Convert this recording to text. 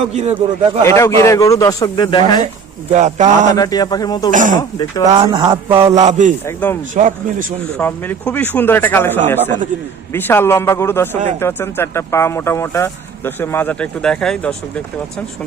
গিরের গরু দেখো, এটাও গিরের গরু, দর্শকদের দেখায়। কান, মাথাটা টিয়া পাখির মতো উঠানো দেখতে পাচ্ছি। কান, হাত পা, লাভি একদম সব মিলে সুন্দর। সব মিলে খুবই সুন্দর একটা কালেকশন নিয়ে আসছেন। বিশাল লম্বা গরু দর্শক দেখতে পাচ্ছেন, চারটা পা মোটা মোটা। দর্শক মাজাটা একটু দেখাই, দর্শক দেখতে পাচ্ছেন।